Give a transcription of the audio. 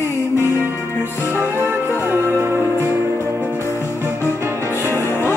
의미를 새겨요.